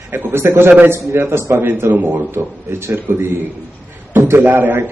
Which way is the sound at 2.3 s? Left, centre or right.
Right.